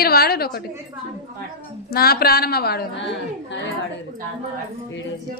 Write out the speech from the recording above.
మీరు వాడు ఒకటి నా ప్రాణమా వాడు.